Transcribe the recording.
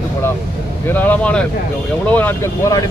போலாம். ஏராளமான எவ்வளவு நாட்கள் போராடி.